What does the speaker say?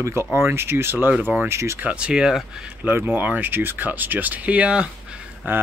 We've got orange juice, a load of orange juice cuts here, a load more orange juice cuts just here.